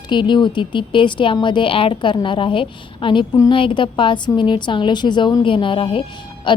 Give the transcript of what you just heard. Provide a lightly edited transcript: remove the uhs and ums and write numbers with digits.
केली होती ती पेस्ट यामध्ये ॲड करणार आहे आणि पुन्हा एकदा 5 मिनिट चांगलं शिजवून घेणार आहे.